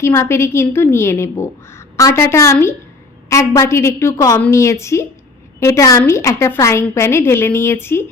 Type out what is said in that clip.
মাপেরই কিন্তু নিয়ে নেব। আটাটা আমি এক বাটির একটু কম নিয়েছি। এটা আমি একটা ফ্রাইং প্যানে ঢেলে নিয়েছি।